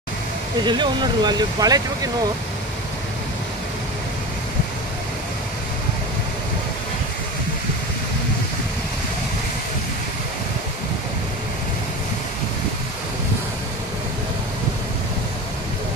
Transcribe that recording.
ಜಲ್ದಿ ಹೋಗಿ ನೋಡ್ರಿ, ಅಲ್ಲಿ ಬಾಳೆ ಹಚ್ಬೇಕಿನ್ನು.